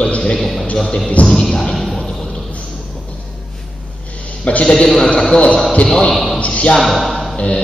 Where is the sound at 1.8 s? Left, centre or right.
Centre.